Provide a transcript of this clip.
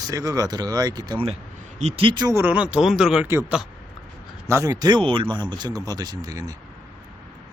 새 거가 들어가 있기 때문에 이 뒤쪽으로는 돈 들어갈 게 없다. 나중에 대오 오일만 한번 점검 받으시면 되겠네요.